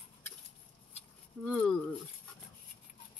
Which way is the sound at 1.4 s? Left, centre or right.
Centre.